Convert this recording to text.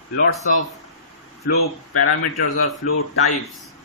Lots of flow parameters or flow types.